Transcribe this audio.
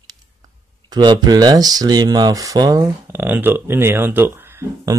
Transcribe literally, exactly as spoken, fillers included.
dua belas lima volt untuk ini ya, untuk.